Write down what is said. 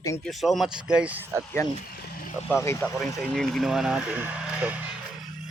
Thank you so much, guys. At yan, papakita ko rin sa inyo yung ginawa natin. So,